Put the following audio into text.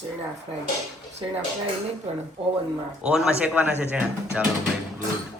ચણા ફ્રાય, ચણા ફ્રાય નહીં પણ ઓવનમાં. ઓવનમાં શેકવાના છે ચણા. ચાલો ભાઈ, ગુડ.